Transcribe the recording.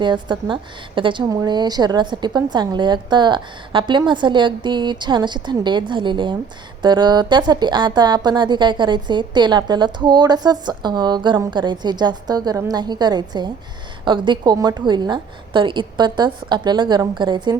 असतात ना, तर त्याच्यामुळे शरीरासाठी पण चांगले आहे. आता आपले मसाले अगदी छान असे थंड झालेले आहे. तर त्यासाठी आता आपण आधी काय करायचं आहे, तेल आपल्याला थोडंसंच गरम करायचं आहे, जास्त गरम नाही करायचं आहे. अगदी कोमट होईल ना तर इतपतच आपल्याला गरम करायचे.